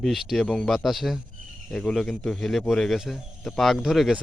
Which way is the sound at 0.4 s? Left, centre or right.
Centre.